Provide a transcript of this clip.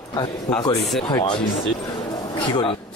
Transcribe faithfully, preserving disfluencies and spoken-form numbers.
아, 목걸이, 팔찌, 귀걸이.